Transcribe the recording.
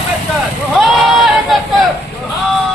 Ambedkar.